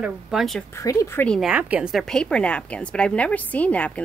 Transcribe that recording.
A bunch of pretty, pretty napkins. They're paper napkins, but I've never seen napkins.